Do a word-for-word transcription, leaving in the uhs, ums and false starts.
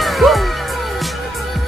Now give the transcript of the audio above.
Woo!